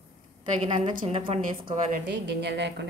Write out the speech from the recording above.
తగినంత చింతపండు వేసుకోవాలండి, గింజలు లేకుండా.